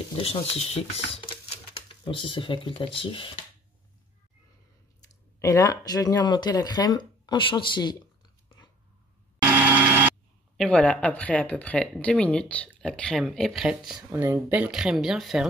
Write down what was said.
De chantilly fixe, même si c'est facultatif. Et là, je vais venir monter la crème en chantilly. Et voilà, après à peu près 2 minutes, la crème est prête. On a une belle crème bien ferme.